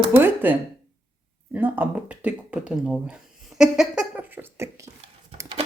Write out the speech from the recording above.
Робити, ну, або піти купити нове. Щось таке.